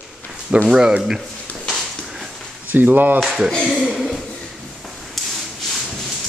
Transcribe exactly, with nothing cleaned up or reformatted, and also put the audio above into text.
The rug. She lost it.